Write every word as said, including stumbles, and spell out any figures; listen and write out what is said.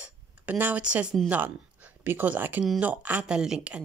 But now it says none because I cannot add a link anymore.